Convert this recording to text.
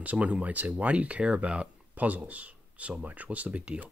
Someone who might say, why do you care about puzzles so much? What's the big deal?